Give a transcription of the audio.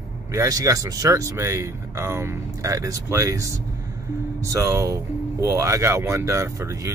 We actually got some shirts made at this place. So, well, I got one done for the